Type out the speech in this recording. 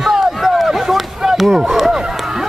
Whoa.